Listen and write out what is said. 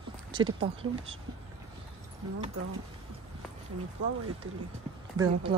Черепах любишь? Ну да. Они плавают или Да.